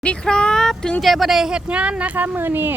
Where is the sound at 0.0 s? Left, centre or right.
Centre.